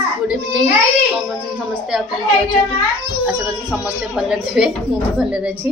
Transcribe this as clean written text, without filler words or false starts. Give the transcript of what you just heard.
Good evening. କ'ଣ କରୁଛନ୍ତି ସମସ୍ତେ ଆଉ କେମିତି ଅଛନ୍ତି? ଆଶା କରୁଛି ସମସ୍ତେ ଭଲରେ ଥିବେ। ମୁଁ ବି ଭଲରେ ଅଛି।